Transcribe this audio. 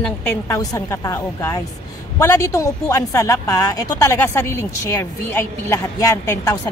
Ng 10,000 katao, guys. Wala ditong upuan sa lap, ha. Ito talaga sariling chair, VIP lahat yan, 10,000.